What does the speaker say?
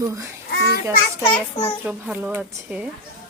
এই গাছটাই একমাত্র ভালো আছে।